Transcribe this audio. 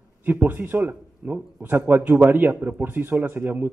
Sí, por sí sola, ¿no? O sea, coadyuvaría, pero por sí sola sería muy